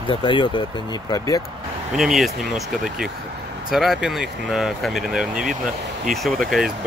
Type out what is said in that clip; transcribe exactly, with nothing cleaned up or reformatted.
Для Toyota это не пробег. В нем есть немножко таких царапин, их на камере, наверное, не видно. И еще вот такая есть.